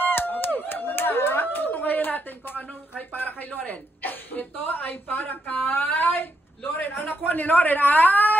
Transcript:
Okay, so ito na. Tutunghayan natin kung anong para kay Loren. Ito ay para kay Loren. Ang nakuha ni Loren ay...